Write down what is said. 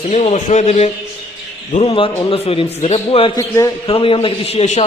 Ama şöyle de bir durum var, onu da söyleyeyim sizlere. Bu erkekle kralın yanındaki dişi eşi.